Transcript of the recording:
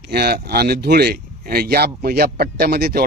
आणि धुळे या पट्ट्यामध्ये तेवढा.